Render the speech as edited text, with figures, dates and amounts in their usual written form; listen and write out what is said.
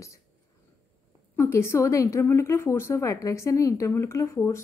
Okay, so the intermolecular force of attraction and intermolecular force